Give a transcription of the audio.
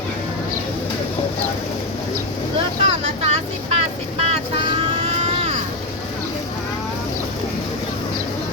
เลือกก่อนนะจ๊ะ10 บาท10 บาทจ้า